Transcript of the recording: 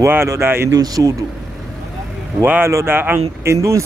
Waaloɗaa e ndun suudu. Waaloɗaa an e ndun.